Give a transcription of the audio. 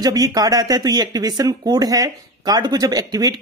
जब ये कार्ड आता है तो ये एक्टिवेशन कोड है। कार्ड को जब एक्टिवेट